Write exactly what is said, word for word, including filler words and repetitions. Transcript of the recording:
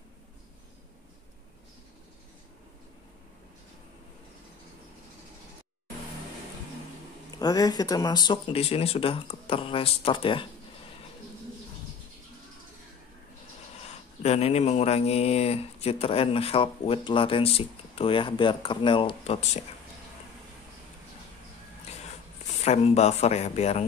Oke, kita masuk. Di sini sudah ter-restart ya. Dan ini mengurangi jitter and help with latency tuh ya, biar kernel touch ya. Frame buffer ya, biar